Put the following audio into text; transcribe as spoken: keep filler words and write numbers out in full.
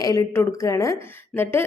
അതിലിട്ട് കൊടുക്കുകയാണ്. എന്നിട്ട്.